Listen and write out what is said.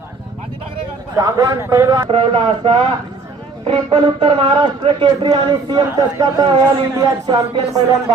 सागवान पैलवान ठरवला असा ट्रिपल उत्तर महाराष्ट्र केसरी आणि सीएम चषकाचा all India champion पैलवान.